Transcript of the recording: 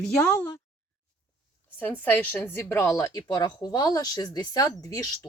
В'яла. Sensation зібрала і порахувала 62 штуки.